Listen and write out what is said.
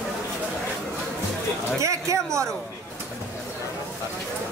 के मरो?